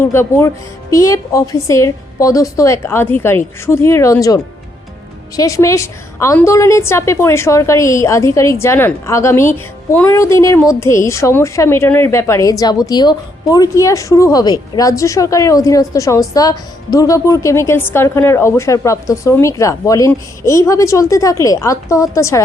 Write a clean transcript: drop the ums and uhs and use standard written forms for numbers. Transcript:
Durgapur PF অফিসের পদস্থ এক আধিকারিক সুধীর রঞ্জন। শেষমেশ আন্দোলনের চাপে পড়ে সরকারি এই আধিকারিক জানান, আগামী 15 দিনের মধ্যেই সমস্যা মেটানোর ব্যাপারে যাবতীয় প্রক্রিয়া শুরু হবে। রাজ্য সরকারের অধীনস্থ সংস্থা দুর্গাপুর কেমিক্যালস কারখানার অবসরপ্রাপ্ত শ্রমিকরা বলেন, এইভাবে চলতে থাকলে আত্মহত্যা ছাড়া।